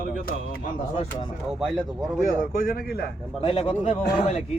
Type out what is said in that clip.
ও বাইলে তো বড় বাইলা। কইছে নাকি? বাইলা কত দেবো? বড় বাইলা কি?